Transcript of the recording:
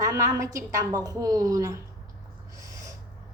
ມາ ມາ ມາกินตำบักหุ่งนะ